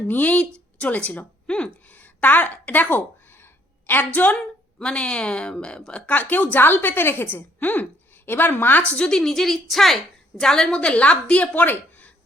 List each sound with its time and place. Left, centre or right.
0.1 s a woman's voice: left
1.5 s a sound: left
1.9 s a sound: left
4.8 s a woman's voice: centre
5.9 s a woman's voice: left
8.9 s a woman's voice: centre
10.8 s a woman's voice: left
11.5 s speech: left